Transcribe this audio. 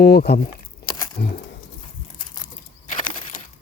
ครับ